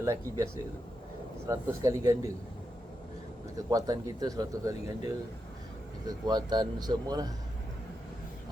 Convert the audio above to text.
Lelaki biasa tu 100 kali ganda. Kekuatan kita 100 kali ganda, kekuatan semualah.